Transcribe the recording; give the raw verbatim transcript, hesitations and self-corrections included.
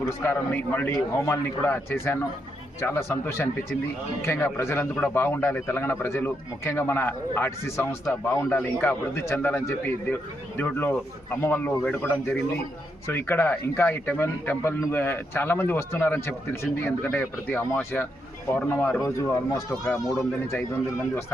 పురస్కారాన్ని మళ్ళీ హోమాల్ని కూడా చేశాను. చాలా సంతోషం అనిపించింది. ముఖ్యంగా ప్రజలందరూ కూడా బాగుండాలి, తెలంగాణ ప్రజలు, ముఖ్యంగా మన ఆర్టీసీ సంస్థ బాగుండాలి, ఇంకా అభివృద్ధి చెందాలని చెప్పి దేవ్ దేవుడిలో అమ్మవాళ్ళు వేడుకోవడం జరిగింది. సో ఇక్కడ ఇంకా ఈ టెంపుల్ టెంపుల్ చాలామంది వస్తున్నారని చెప్పి తెలిసింది. ఎందుకంటే ప్రతి అమావాస్య పౌర్ణమ రోజు ఆల్మోస్ట్ ఒక మూడు వందల నుంచి ఐదు వందల మంది వస్తారు.